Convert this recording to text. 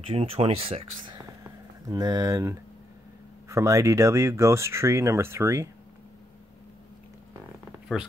June 26th. And then from IDW, Ghost Tree number 3. First